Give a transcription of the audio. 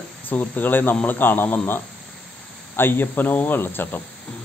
സുഹൃത്തുക്കളെ, നമ്മൾ കാണാൻ വന്ന അയ്യപ്പനോവ് വെള്ളച്ചാട്ടം.